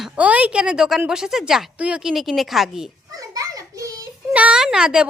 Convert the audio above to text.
ওইখানে দোকান বসেছে, যা তুইও কিনে কিনে খা গিয়ে। না না দেব।